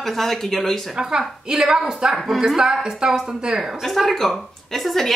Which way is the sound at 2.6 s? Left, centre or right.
Centre.